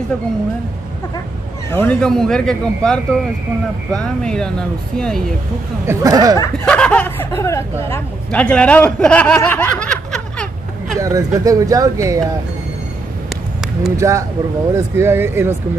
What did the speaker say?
Con mujer. La única mujer que comparto es con la Pame y la Ana Lucía y el Cuca. Pero aclaramos. Aclaramos. Ya, respete mucho que ya. Mucha, por favor, escriban en los comentarios.